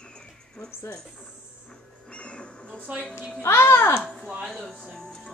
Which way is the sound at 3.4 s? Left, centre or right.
Left.